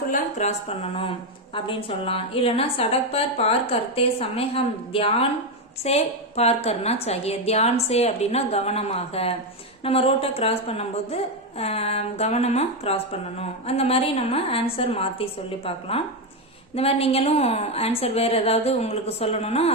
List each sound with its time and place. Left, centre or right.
0.1 s a woman's voice: left